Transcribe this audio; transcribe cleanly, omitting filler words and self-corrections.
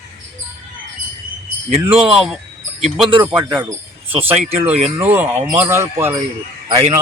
ఎన్నో ఇబ్బందులు పడ్డాడు, సొసైటీలో ఎన్నో అవమానాలు పాలయ్యాడు. అయినా.